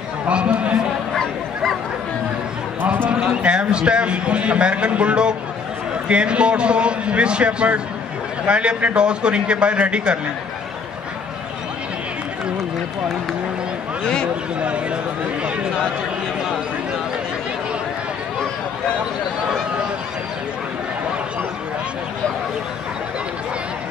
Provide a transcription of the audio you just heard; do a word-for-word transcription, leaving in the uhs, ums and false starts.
Amstaff, American Bulldog, Cane Corso, Swiss Shepherd, kindly अपने dogs को ring के बाहर रेडी कर लें।